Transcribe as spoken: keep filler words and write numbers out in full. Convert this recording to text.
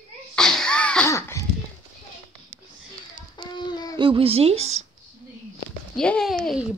Who is this? Yay!